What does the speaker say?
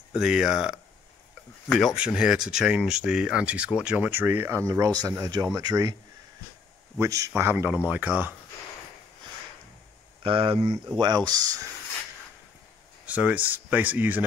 The option here to change the anti-squat geometry and the roll center geometry, which I haven't done on my car. What else? So it's basically using